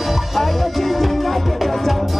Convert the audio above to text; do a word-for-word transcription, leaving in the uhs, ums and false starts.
Ay, cachincha, cachacha.